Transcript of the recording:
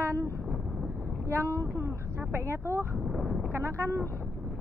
Yang capeknya tuh karena kan.